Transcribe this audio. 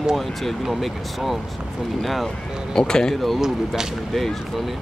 More into, you know, making songs for me now. Okay. I did a little bit back in the days, you feel me?